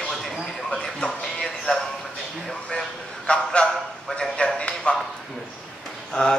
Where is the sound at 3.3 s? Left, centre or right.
Left.